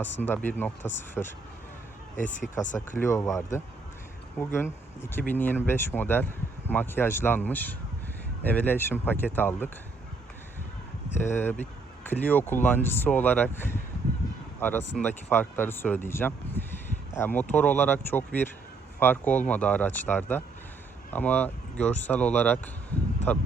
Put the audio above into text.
Aslında 1.0 eski kasa Clio vardı. Bugün 2025 model makyajlanmış Evolution paket aldık. Bir Clio kullanıcısı olarak arasındaki farkları söyleyeceğim. Yani motor olarak çok bir fark olmadı araçlarda. Ama görsel olarak tabii.